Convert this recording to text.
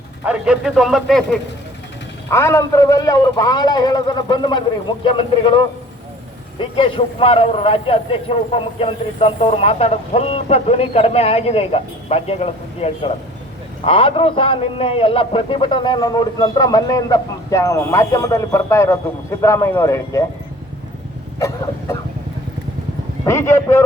ಅವ್ರು ಗೆದ್ದಿದ್ದು 9ನೇ ಸೀಟ್. ಆ ನಂತರದಲ್ಲಿ ಅವರು ಬಹಳ ಹೇಳೋದನ್ನು ಬಂದ್ ಮಾಡಿದ್ರು. ಈಗ ಮುಖ್ಯಮಂತ್ರಿಗಳು ಡಿ.ಕೆ. ಶಿವಕುಮಾರ್ ಅವರು ರಾಜ್ಯ ಅಧ್ಯಕ್ಷರು, ಉಪಮುಖ್ಯಮಂತ್ರಿ ಇದ್ದಂಥವ್ರು ಮಾತಾಡೋದು ಸ್ವಲ್ಪ ಧ್ವನಿ ಕಡಿಮೆ ಆಗಿದೆ ಈಗ ಭಾಗ್ಯಗಳ ಸುದ್ದಿ ಹೇಳ್ಕೊಳ್ಳೋದು. ಆದರೂ ಸಹ ನಿನ್ನೆ ಎಲ್ಲ ಪ್ರತಿಭಟನೆಯನ್ನು ನೋಡಿದ ನಂತರ ಮೊನ್ನೆಯಿಂದ ಮಾಧ್ಯಮದಲ್ಲಿ ಬರ್ತಾ ಇರೋದು ಸಿದ್ದರಾಮಯ್ಯನವರ ಹೇಳಿಕೆ, ಬಿಜೆಪಿಯವರು.